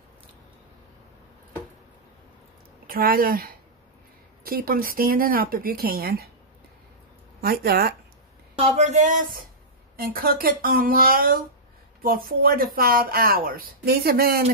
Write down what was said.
Try to keep them standing up if you can. Like that. Cover this and cook it on low for 4 to 5 hours. These have been in the